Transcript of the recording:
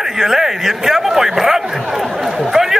Io e lei riempiamo poi bram. Con gli